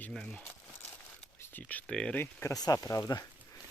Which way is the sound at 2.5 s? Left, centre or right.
Left.